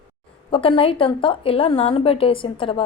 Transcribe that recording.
ఒక నైట్ అంతా ఇలా నానబెట్టేసిన తర్వాత.